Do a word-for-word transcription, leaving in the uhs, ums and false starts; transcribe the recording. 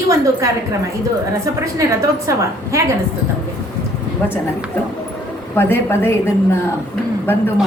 ಈ ಒಂದು ಕಾರ್ಯಕ್ರಮ, ಇದು ರಸಪ್ರಶ್ನೆ ರಥೋತ್ಸವ ಹೇಗನಿಸ್ತು ತಮಗೆ? ತುಂಬ ಚೆನ್ನಾಗಿತ್ತು. ಪದೇ ಪದೇ ಇದನ್ನ ಬಂದು.